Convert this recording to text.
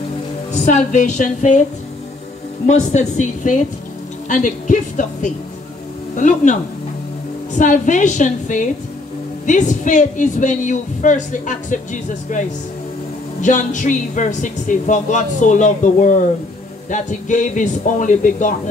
Salvation faith, mustard seed faith, and the gift of faith. So look now. Salvation faith, this faith is when you firstly accept Jesus Christ. John 3 verse 16, for God so loved the world that he gave his only begotten.